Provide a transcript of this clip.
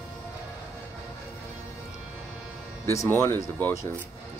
This morning's devotion is